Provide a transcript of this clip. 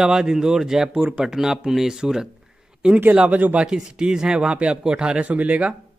हैदराबाद, इंदौर, जयपुर, पटना, पुणे, सूरत, इनके अलावा जो बाकी सिटीज़ हैं वहाँ पे आपको 1800 मिलेगा।